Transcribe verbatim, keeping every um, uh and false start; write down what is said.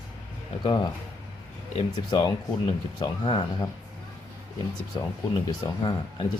แล้วก็ เอ็ม สิบสอง คูณ หนึ่งจุดสองห้า นะครับ เอ็ม สิบสอง คูณ หนึ่งจุดสองห้า อันนี้จะ